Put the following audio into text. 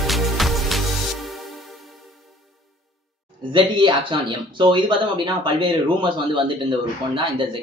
ZTE Axon M. So இது பார்த்தோம் அப்படின்னா பல்வேறு ரூமர்ஸ் வந்து வந்துட்டு இருந்த ஒரு ஃபோன் தான் இந்த.